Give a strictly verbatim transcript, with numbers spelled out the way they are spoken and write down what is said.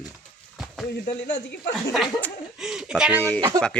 Uy, dali na, sige pa. Paki, paki.